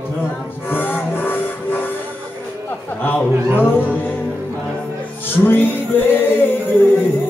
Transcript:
Comes back, I'll roll in my sweet baby.